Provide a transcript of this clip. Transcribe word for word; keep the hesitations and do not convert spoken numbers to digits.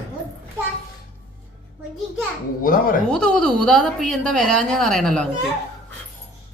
ഊതാൻ പറ. ഊത് ഊത്, ഊതാതെ ഇപ്പൊ ഈ എന്താ വരാഞ്ഞെന്ന് അറിയണല്ലോ എനിക്ക്.